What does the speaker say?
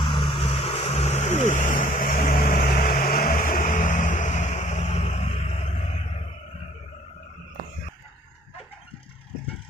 (no speech)